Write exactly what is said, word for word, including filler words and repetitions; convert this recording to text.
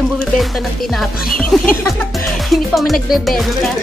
Bumibenta ng tinapay. Hindi pa kami nagbebenta.